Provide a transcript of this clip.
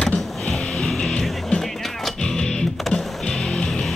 You're the DJ now.